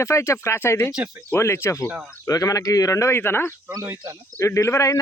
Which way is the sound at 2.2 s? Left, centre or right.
Left.